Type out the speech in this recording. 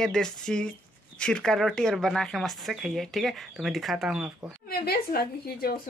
देसी छिरका रोटी और बना के मस्त से खाइए, ठीक है। तो मैं दिखाता हूँ आपको। मैं बेस लगी की जो।